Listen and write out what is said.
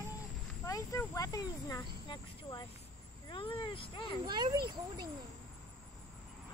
Why is there weapons next to us? I don't understand. Why are we holding them?